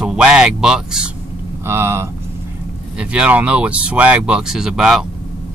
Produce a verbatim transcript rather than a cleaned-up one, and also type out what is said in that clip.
Swagbucks. Uh, if y'all don't know what Swagbucks is about,